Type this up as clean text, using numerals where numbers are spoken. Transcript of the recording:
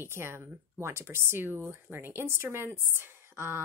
Him want to pursue learning instruments.